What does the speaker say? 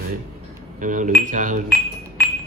Đấy, em đang đứng xa hơn.